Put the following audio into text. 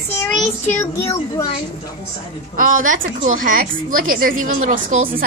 Series 2 Gill Grunt. Oh, that's a cool hex. Look at, there's even little skulls inside.